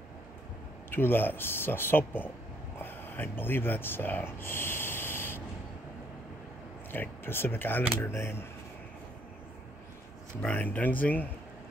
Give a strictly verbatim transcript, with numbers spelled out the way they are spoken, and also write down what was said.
Tula Sasopo. I believe that's uh, like Pacific Islander name. Brian Duensing.